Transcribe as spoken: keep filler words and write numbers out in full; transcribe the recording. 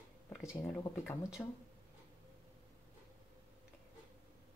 porque si no luego pica mucho.